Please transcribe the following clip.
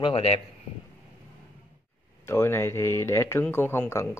Rất là đẹp. Tụi này thì đẻ trứng cũng không cần.